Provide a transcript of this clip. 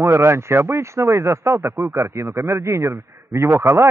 Раньше обычного и застал такую картину. Камердинер в его халате.